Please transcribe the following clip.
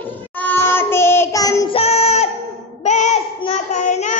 आते कंसार बहस न करना।